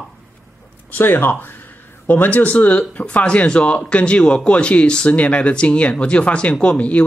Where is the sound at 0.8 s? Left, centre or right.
Left.